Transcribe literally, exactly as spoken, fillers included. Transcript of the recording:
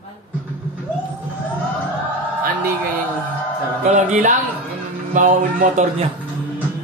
Andi kayaknya. Kalau Gilang bawain motornya.